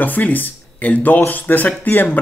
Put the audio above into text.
Los Phillies el 2 de septiembre.